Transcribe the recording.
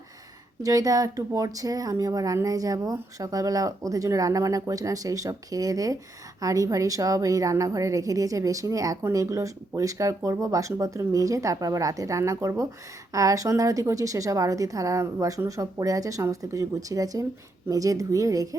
জয়িতা একটু পড়ছে, আমি আবার রান্নায় যাব। সকালবেলা ওদের জন্য রান্না বান্না করেছিলাম, সেই সব খেয়ে দিয়ে হাঁড়ি ভাড়ি সব এই রান্নাঘরে রেখে দিয়েছে বেশি নিয়ে। এখন এগুলো পরিষ্কার করব, বাসনপত্র মেজে তারপর আবার রাতে রান্না করব। আর সন্ধ্যা আরতি করছি, সেসব আরতি থালা বাসনও সব পড়ে আছে, সমস্ত কিছু গুছিয়ে গেছে, মেজে ধুয়ে রেখে।